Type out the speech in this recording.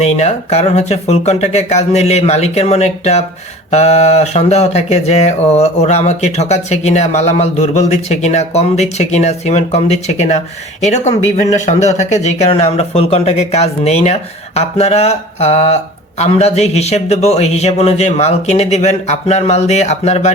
নেই না। কারণ হচ্ছে ফুল কন্ট্রাক্টে কাজ নিলে মালিকের মনে একটা সন্দেহ থাকে যে ওরা আমাকে ঠকাচ্ছে কিনা, মালামাল দুর্বল দিচ্ছে কিনা, কম দিচ্ছে কিনা, সিমেন্ট কম দিচ্ছে কিনা, এরকম বিভিন্ন সন্দেহ থাকে, যে কারণে আমরা ফুল কন্ট্রাক্টে কাজ নেই না। আপনারা আমরা যে হিসেব দেবো ওই হিসেব অনুযায়ী মাল কিনে দিবেন, আপনার মাল দিয়ে আপনার বাড়ি।